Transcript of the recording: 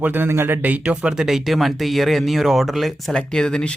അതുപോലെ തന്നെ നിങ്ങളുടെ date of birth, date, month, year എന്നീ ഒരു ഓർഡറിൽ സെലക്ട് ചെയ്തതിന്.